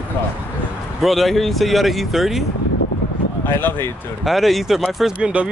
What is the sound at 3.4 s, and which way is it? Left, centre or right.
Speech, left.